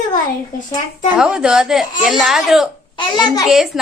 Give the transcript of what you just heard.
ಭಾರಿ ಖುಷಿ ಆಗ್ತದೆ. ಹೌದು, ಅದೇ ಎಲ್ಲಾದ್ರೂ ಇನ್ ಕೇಸ್.